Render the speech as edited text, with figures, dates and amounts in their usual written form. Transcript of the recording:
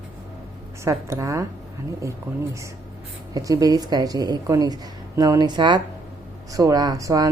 17 आणि 19. ह्याची बेरीज करायची. 19, 9 आणि 7 16, 16.